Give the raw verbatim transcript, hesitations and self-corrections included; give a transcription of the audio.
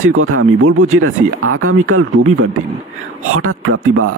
কথা আমি বলবো যে রাশি আগামীকাল রবিবার দিন হঠাৎ প্রাপ্তি বা